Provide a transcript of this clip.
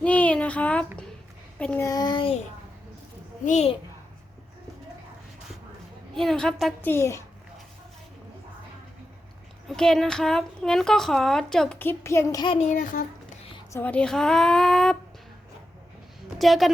นี่นะครับ เป็นไง นี่ นี่นะครับตักจี โอเคนะครับ งั้นก็ขอจบคลิปเพียงแค่นี้นะครับ สวัสดีครับ เจอกัน